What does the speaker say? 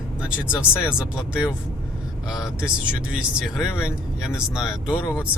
Значить, за все я заплатив 1200 гривень. Я не знаю, дорого це.